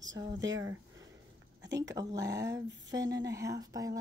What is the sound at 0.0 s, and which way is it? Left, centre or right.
Speech, right.